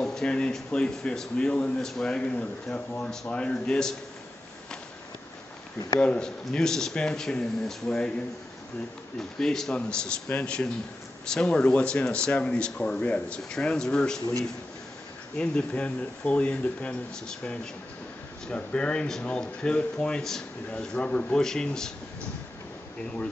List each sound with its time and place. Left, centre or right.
0.0 s speech: centre
5.9 s speech: centre
9.4 s speech: centre
15.3 s speech: centre